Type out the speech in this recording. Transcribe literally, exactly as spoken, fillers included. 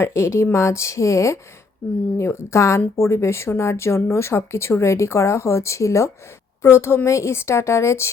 আর এরই মাঝে গান পরিবেশনার জন্য সব কিছু রেডি করা হচ্ছিল। প্রথমে স্টার্টারে।